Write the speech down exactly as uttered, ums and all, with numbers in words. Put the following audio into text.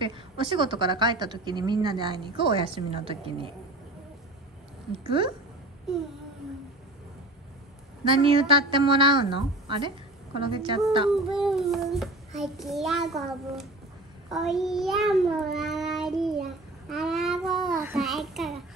で、お仕事から帰った時にみんなで会いに行く？お休みの時に行く？うん。何歌ってもらうの？あれ、転げちゃった。ブンブンブンはちらごぶおいやもわわりやあらごかいから。